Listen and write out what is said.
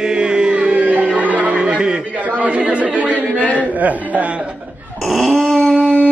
We got a culture.